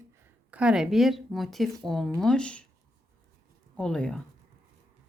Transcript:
Kare bir motif olmuş oluyor.